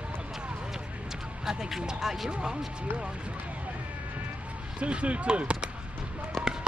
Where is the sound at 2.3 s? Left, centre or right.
Right.